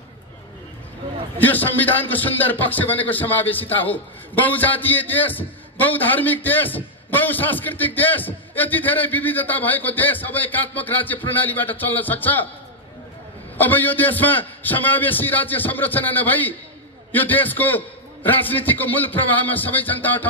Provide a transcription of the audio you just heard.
यो संविधानको सुन्दर पक्ष भनेको समावेशिता हो। बहुजातीय देश, बहुधार्मिक देश, बहुसांस्कृतिक देश, यति धेरै विविधता भएको देश अब एकात्मक राज्य प्रणालीबाट चल्न सक्छ। अब यो देशमा समावेशी राज्य संरचना नभई यो देशको राजनीतिको मूल प्रवाहमा सबै जनता।